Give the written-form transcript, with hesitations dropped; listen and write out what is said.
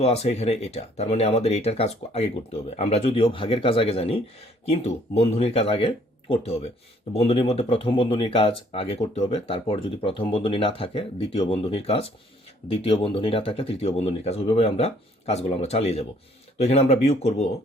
আছে এখানে এটা, তার মানে আমাদের এইটার কাজ আগে করতে হবে। আমরা যদিও ভাগের কাজ আগে জানি, কিন্তু বন্ধনীর কাজ আগে করতে হবে। বন্ধনীর মধ্যে প্রথম বন্ধনীর কাজ আগে করতে হবে, তারপর যদি প্রথম বন্ধনী না থাকে দ্বিতীয় বন্ধনীর কাজ, দ্বিতীয় বন্ধনী না থাকলে তৃতীয় বন্ধনীর কাজ, ওইভাবে আমরা কাজগুলো আমরা চালিয়ে যাব। তো এখানে আমরা বিয়োগ করব।